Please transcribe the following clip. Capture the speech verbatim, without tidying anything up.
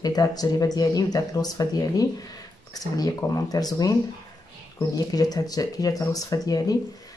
اللي دارت التجربة ديالي ودارت الوصفة ديالي تكتب لي commentaire زوين، تقول لي كي جات كي جات الوصفة ديالي.